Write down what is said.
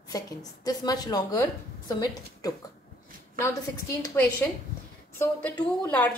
Seconds. This much longer Sumit took. Now the 16th question. So the two largest